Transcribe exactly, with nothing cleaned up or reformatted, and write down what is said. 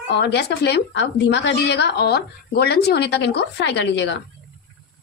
और गैस का फ्लेम अब धीमा कर दीजिएगा और गोल्डन सी होने तक इनको फ्राई कर लीजिएगा।